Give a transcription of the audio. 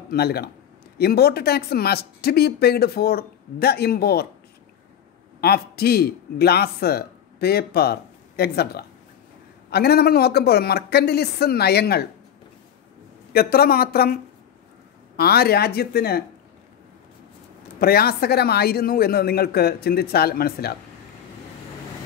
നൽകണം. Import tax must be paid for the import of tea, glass, paper, etcetera. അങ്ങനെ നമ്മൾ നോക്കുമ്പോൾ മർക്കന്റലിസം നയങ്ങൾ എത്രമാത്രം ആ രാജ്യത്തിന് പ്രയാസകരമായിരുന്നു എന്ന് നിങ്ങൾക്ക് ചിന്തിച്ചാൽ മനസ്സിലാകും.